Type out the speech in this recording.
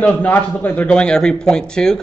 Those notches look like they're going every 0.2.